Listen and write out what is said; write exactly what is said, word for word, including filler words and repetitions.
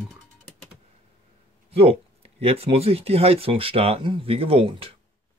So, jetzt muss ich die Heizung starten, wie gewohnt.